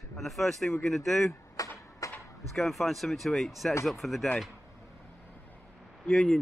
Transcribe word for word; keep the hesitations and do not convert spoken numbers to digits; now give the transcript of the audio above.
And the first thing we're going to do is go and find something to eat, set us up for the day. Union.